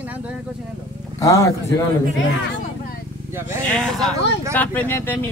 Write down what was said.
Cocinando, cocinando. Ah, cocinando, cocinando. Ya ves, estás pendiente de mi.